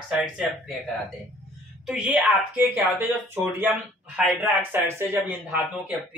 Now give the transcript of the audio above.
से अपक्रिया कराते हैं तो ये आपके क्या होते हैं, जब सोडियम हाइड्रोक्साइड से जब इन धातुओं की अपक्रिया।